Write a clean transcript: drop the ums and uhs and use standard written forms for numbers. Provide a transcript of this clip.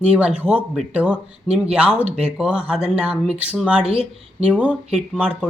ನೀವು ಅಲ್ಲಿ ಹೋಗಿಬಿಟ್ಟು ನಿಮ್ಗೆ ಯಾವ್ದು ಬೇಕೋ ಅದನ್ನು ಮಿಕ್ಸ್ ಮಾಡಿ ನೀವು ಹಿಟ್ಟು ಮಾಡ್ಕೊಳ್ಳಿ.